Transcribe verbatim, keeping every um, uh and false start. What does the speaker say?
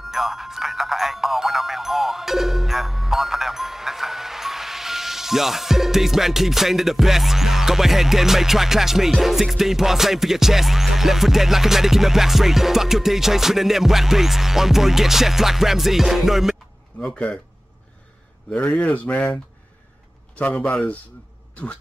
Yeah, spit like an A R when I'm in war. Yeah, bars for them, listen. Yeah, these man keep saying they're the best. Go ahead then, mate, try clash me. sixteen bars aim for your chest. Left for dead like an addict in the back street. Fuck your D J spinning them whack beats. On road, get chef like Ramsey. No. Okay. There he is, man. Talking about his